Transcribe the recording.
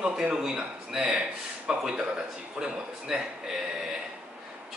の手ぬぐいなんですね。こういった形、これもですね、